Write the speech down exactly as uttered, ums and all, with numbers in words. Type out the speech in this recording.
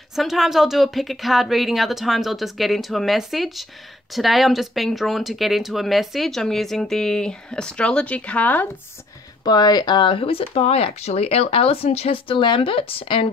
Sometimes I'll do a pick a card reading, other times I'll just get into a message. Today I'm just being drawn to get into a message. I'm using the astrology cards by, uh, who is it by actually? Alison Chester Lambert and